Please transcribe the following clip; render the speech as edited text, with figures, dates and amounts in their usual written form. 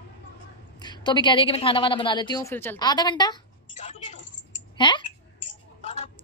तो अभी कह रही है कि मैं खाना वाना बना लेती हूँ फिर चलते। आधा घंटा है।